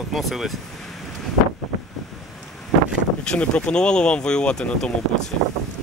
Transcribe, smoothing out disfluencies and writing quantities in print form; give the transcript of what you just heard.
Относились. І чи не пропонували вам воювати на тому боці?